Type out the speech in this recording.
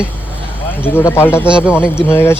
জুতোটা পাল্টাতে হবে, অনেক দিন হয়ে গেছে।